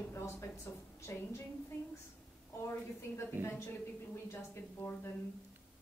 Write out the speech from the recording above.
Prospects of changing things, or you think that eventually people will just get bored and